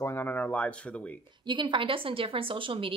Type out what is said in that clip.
Going on in our lives for the week. You can find us on different social media.